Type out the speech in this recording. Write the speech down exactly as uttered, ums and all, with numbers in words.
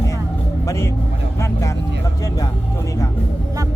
บัดนี้งานการรับเชิญก็ช่วงนี้ก็ รับ